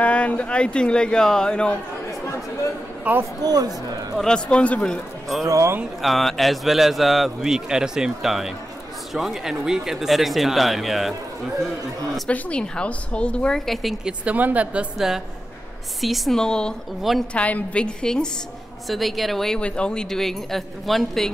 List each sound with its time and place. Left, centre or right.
0.0 s speech: centre
2.2 s chatter: left
3.1 s speech: centre
3.4 s speech: right
4.2 s speech: centre
5.5 s speech: right
6.0 s a man's voice: centre
12.3 s speech: centre
14.0 s speech: right
15.0 s a man's voice: centre
18.9 s a man's voice: centre